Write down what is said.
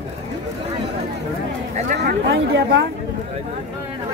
வாங்கிட்டியாப்பா?